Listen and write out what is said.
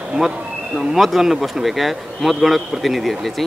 मत गर्न बस्नुभएका मतगणक प्रतिनिधिहरूले चाहिँ।